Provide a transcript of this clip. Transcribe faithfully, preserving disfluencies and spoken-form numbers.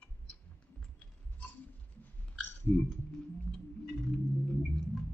嗯。